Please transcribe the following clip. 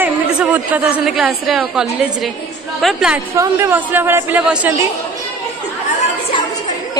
ଏମିତି ସବୁ ଉତ୍ପାତ ଅଛନ୍ତି କ୍ଲାସରେ ଆଉ କଲେଜରେ। ପୁରା ପ୍ଲାଟଫର୍ମରେ ବସିଲା ଭଳିଆ ପିଲା ବସିଛନ୍ତି।